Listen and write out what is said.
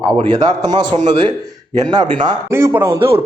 அவர் யதார்த்தமாக சொன்னது என்ன அப்படின்னா, துணிவு படம் வந்து ஒரு